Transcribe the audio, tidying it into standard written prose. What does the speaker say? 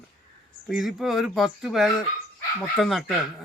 അപ്പോൾ ഇതിപ്പോൾ ഒരു 10 ബാഗ് മൊത്തം നട്ടതാണ്.